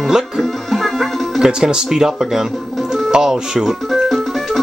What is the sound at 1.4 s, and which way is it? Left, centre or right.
Speech, centre.